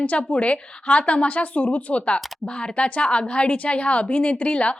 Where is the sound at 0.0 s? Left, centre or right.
Left.